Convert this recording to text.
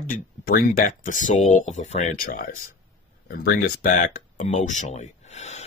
To bring back the soul of the franchise and bring us back emotionally.